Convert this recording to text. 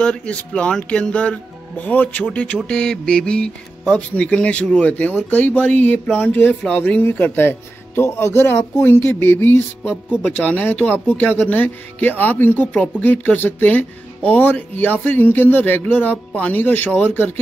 इस प्लांट के अंदर बहुत छोटे छोटे बेबी पप्स निकलने शुरू होते हैं और कई बार ये प्लांट जो है फ्लावरिंग भी करता है। तो अगर आपको इनके बेबीज पप को बचाना है तो आपको क्या करना है कि आप इनको प्रोपोगेट कर सकते हैं और या फिर इनके अंदर रेगुलर आप पानी का शॉवर करके।